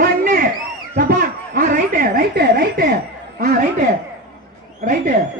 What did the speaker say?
1 சப்பா. Right right right. Right right.